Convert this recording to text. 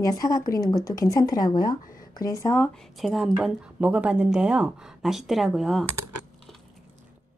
그냥 사과 끓이는 것도 괜찮더라고요. 그래서 제가 한번 먹어봤는데요. 맛있더라고요.